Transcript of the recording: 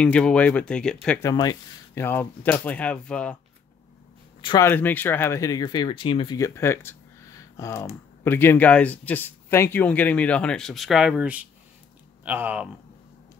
Giveaway, but they get picked. I might, you know, I'll definitely have try to make sure I have a hit of your favorite team if you get picked. But again, guys, just thank you on getting me to 100 subscribers.